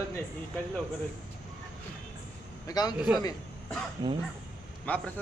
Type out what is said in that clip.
नाही, कधी लवकर. मी काय म्हणतो स्वामी? हम्म? महाप्रसाद.